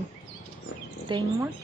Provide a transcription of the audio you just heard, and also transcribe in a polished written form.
Tem um aqui.